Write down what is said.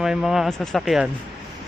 May mga sasakyan.